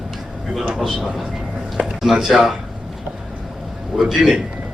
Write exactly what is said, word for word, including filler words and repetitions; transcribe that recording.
मी मनापासून आभार. शासनाच्या वतीने.